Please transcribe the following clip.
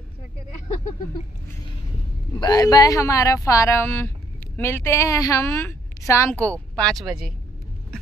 Bye bye हमारा farm. मिलते हैं हम शाम को 5 बजे।